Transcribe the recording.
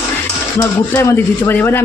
তোমরা গুড়টার মধ্যে দিতে পারি। এবারে।